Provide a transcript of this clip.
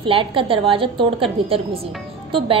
Flat का दरवाजा तोड़कर भीतर घुसी तो।